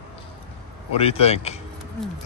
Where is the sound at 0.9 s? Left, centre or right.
Centre.